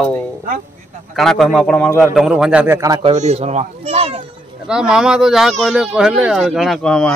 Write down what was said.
ଆଉ କାଣା କହେମୁ ଆପଣମାନଙ୍କୁ, ଆର୍ ଡମରୁ ଭଞ୍ଜା କାଣା କହେବେ ଟିକେ ଶୁଣମା। ଏଟା ମାମା ତ ଯାହା କହିଲେ କହିଲେ, ଆର୍ କାଣା କହେମା।